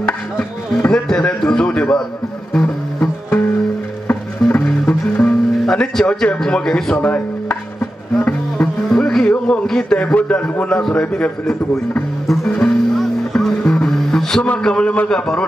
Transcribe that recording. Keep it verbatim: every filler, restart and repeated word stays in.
Ne tɛ dɛ, donsow de b'a dɔn. Ani cɛ o cɛ ye kuma kɛ, i sɔnna ye. Wuli k'i ye n ko n k'i da i ko dan dugu n'a sɔrɔ i bɛ kɛ filendugu ye. Soma kamalenba ka baro.